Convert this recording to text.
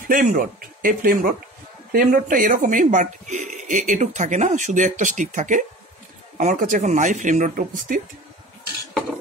Flame rod, এই flame রডটা এরকমই, but এটুক থাকে না, শুধু একটা স্টিক থাকে। আমার কাছে এখন নাই ফ্লেম রডটা উপস্থিত।